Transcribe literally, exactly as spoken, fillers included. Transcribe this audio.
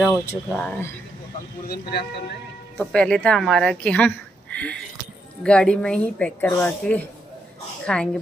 हो चुका है। तो पहले था हमारा कि हम गाड़ी में ही पैक करवा के खाएंगे।